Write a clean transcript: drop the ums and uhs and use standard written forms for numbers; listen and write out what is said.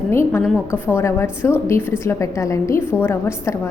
మనం ఒక 4 hours deep ఫ్రిడ్జ్లో పెట్టాలండి. 4 అవర్స్ తర్వాత.